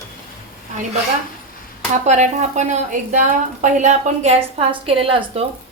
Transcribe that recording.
आणि बघा, हा पराठा आपण एकदा पहिला आपण गॅस फास्ट केलेला असतो.